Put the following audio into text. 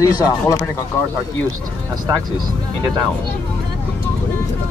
These all American cars are used as taxis in the towns.